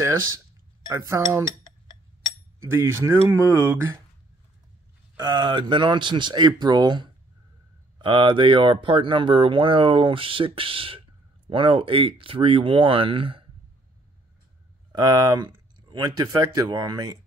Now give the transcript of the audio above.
This, I found these new Moog. Been on since April. They are part number 106 10831. Went defective on me.